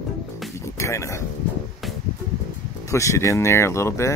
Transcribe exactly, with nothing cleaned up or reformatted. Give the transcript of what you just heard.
You can kind of push it in there a little bit.